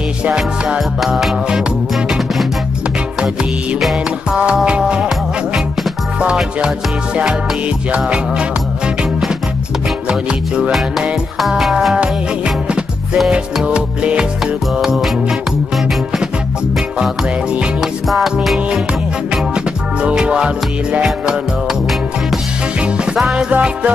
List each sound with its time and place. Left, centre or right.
0.2 s music: centre
3.8 s music: centre
7.9 s music: centre
10.0 s music: centre
10.7 s music: centre
18.0 s music: centre
19.3 s music: centre
22.8 s music: centre
23.5 s music: centre